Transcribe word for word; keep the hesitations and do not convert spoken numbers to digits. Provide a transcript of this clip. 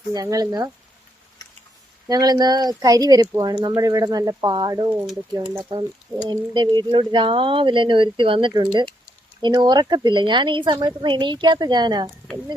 ഞങ്ങളിന്ന് ഞങ്ങളിന്ന് കരി വരെ പോവാണ്. നമ്മുടെ ഇവിടെ നല്ല പാടവും ഇതൊക്കെയുണ്ട്. അപ്പം എന്റെ വീട്ടിലോട്ട് രാവിലെ തന്നെ ഒരുത്തി വന്നിട്ടുണ്ട്. എന്നെ ഉറക്കത്തില്ല. ഞാൻ ഈ സമയത്തൊന്നും എണീക്കാത്ത ഞാനാ. എന്നെ.